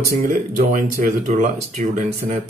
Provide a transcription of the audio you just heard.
കോച്ചിങ്ങിൽ join ചെയ്തിട്ടുള്ള സ്റ്റുഡൻസിനെ.